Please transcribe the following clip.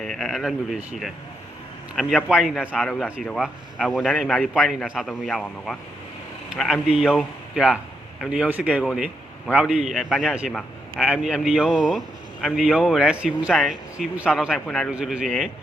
အဲ့လိုမျိုးတွေရှိတယ်။ MD က point နဲ့စားတော့ဥစားရှိတယ်ကွာ။ဝန်ထမ်းတွေအများကြီး point နဲ့စားသုံးလို့ရပါမှာကွာ။ MD ရုံးတရား MD ရုံးစစ်ကဲကုန်းနေမရောက်ဒီပန်းညံအရှိမ MD ရုံးကိုလည်းစီဖူးဆိုင်စီဖူးစားတော့ဆိုင်ဖွင့်လိုက်လို့ဆိုလို့ရှိရင်။